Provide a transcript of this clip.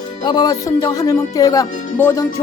아버지 순종 하늘문교회가 모든.